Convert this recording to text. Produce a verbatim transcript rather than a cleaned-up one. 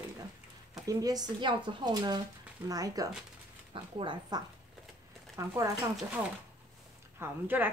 的，把边边撕掉之后呢，拿一个反过来放，反过来放之后，好，我们就来。